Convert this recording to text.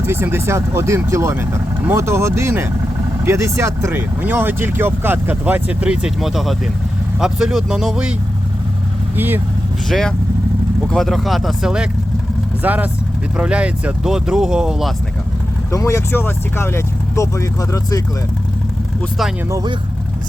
81 кілометр. Мотогодини 53. У нього тільки обкатка 20-30 мотогодин. Абсолютно новий і вже у квадрохата Select зараз відправляється до другого власника. Тому, якщо вас цікавлять топові квадроцикли у стані нових,